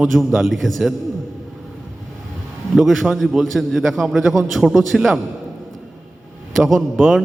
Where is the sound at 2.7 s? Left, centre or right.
Centre.